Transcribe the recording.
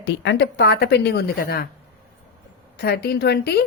అంటే పాత పెండింగ్ ఉంది కదా, 1320.